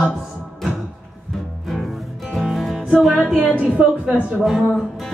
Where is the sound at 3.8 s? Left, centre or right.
Right.